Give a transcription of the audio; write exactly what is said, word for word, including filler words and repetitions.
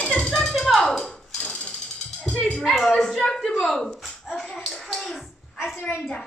Indestructible! She's indestructible! Okay, please. I surrender.